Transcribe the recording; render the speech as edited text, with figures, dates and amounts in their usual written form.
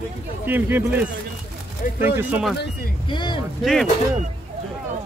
Kim, Kim, please. Thank you so much. Kim. Kim.